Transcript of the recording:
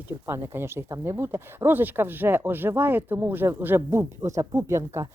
Тюльпани, звісно, їх там не буде. Розочка вже оживає, тому вже оця пуп'янка.